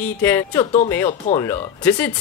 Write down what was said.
一天就都没有痛了，只是。